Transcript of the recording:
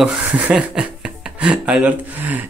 Albert.